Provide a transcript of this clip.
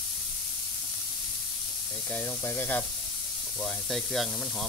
ใส่ไก่ลงไปเลยครับ คั่วให้ใส่เครื่องให้มันหอม